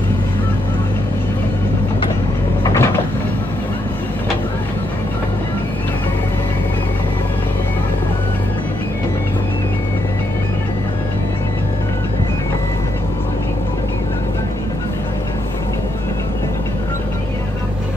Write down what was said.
(no speech)